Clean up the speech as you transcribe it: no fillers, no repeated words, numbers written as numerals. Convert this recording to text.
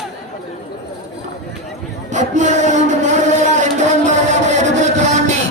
13వ round 3250 అడుగుల దూరాన్ని.